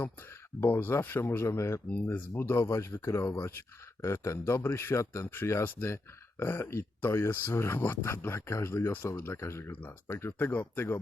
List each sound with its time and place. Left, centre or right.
0.6 s speech: left
1.5 s speech: left